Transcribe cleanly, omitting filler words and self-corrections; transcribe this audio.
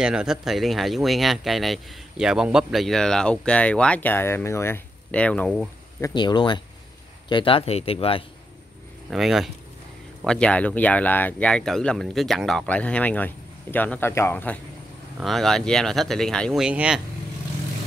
Nào thích thì liên hệ với Nguyên ha. Cây này giờ bông búp là ok quá trời mọi người ơi, đeo nụ rất nhiều luôn rồi. Chơi Tết thì tuyệt vời nè mọi người, quá trời luôn. Bây giờ là ra cử là mình cứ chặn đọt lại thôi ha mọi người, cho nó to tròn thôi. Đó, rồi anh chị em nào thích thì liên hệ với Nguyên ha.